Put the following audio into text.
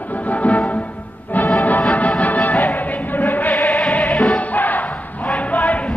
Everything's terrific.